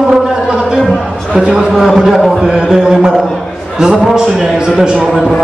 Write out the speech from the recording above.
Обробляють логотип. Хотілося б подякувати Daily Metal за запрошення і за те, що вони про